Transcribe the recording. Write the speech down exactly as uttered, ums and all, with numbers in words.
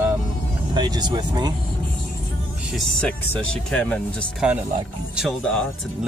Um, Paige is with me. She's sick, so she came and just kind of like chilled out and